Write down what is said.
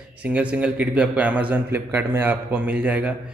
Single single kit भी आपको Amazon Flipkart में आपको मिल जाएगा।